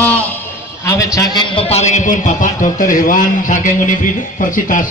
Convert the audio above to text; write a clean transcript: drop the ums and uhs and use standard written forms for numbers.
Awit saking peparingipun Bapak Dokter Hewan saking Universitas.